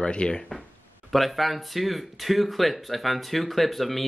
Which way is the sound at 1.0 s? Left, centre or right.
Centre.